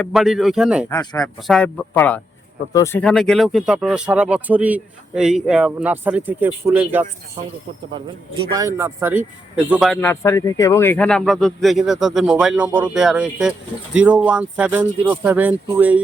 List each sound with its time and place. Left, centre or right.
0.0 s speech: centre
8.5 s speech: centre